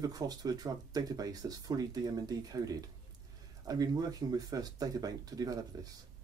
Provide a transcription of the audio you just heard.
Across to a drug database that's fully DM&D coded. I've been working with First Databank to develop this.